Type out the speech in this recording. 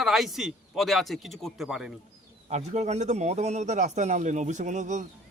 আইসি পদে আছে, কিছু করতে পারেনি। আরজিকর কাণ্ডে তো মমতা বন্দ্যোপাধ্যায় রাস্তায় নামলেন, অভিষেক বন্দ্যোপাধ্যায়।